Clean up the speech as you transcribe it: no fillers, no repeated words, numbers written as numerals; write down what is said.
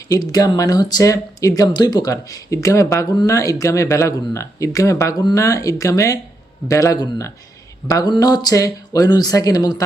ঈদগাম মানে হচ্ছে ঈদগাম দুই প্রকার, ঈদগামে বাগুন্না, ঈদগামে বেলাগুন্না। ঈদগামে বাগুন্না, ঈদগামে বেলাগুন্না। বাগুন্না হচ্ছে ওই নুন সাকিন এবং